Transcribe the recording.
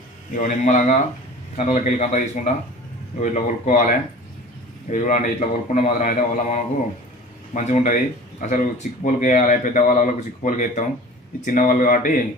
ఇగో నిమ్మలంగా కండ్రలకి వెళ్ళి కండ్ర తీసుకుంటా ఇగో ఇట్లా కొలుక్కోవాలి. ఇవి చూడండి, ఇట్లా కొలుక్కుంటే మాత్రం అయితే వల్ల మనకు మంచిగా ఉంటుంది. అసలు చిక్కు పొలక వేయాలి, పెద్ద వాళ్ళకు చిక్కు పొలక వేస్తాం, ఈ చిన్న వాళ్ళు కాబట్టి.